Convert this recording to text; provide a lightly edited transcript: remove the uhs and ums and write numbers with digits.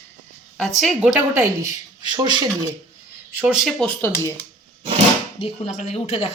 আছে গোটা গোটা ইলিশ সর্ষে দিয়ে, সর্ষে পোস্ত দিয়ে। দেখুন, আপনাদেরকে উঠে দেখা।